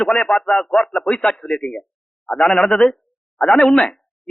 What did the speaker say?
கொலையை பார்த்தா கோர்ட்ல பொய் சாட்சி சொல்லியிருக்கீங்க. அதானே நடந்தது? அதானே உண்மை?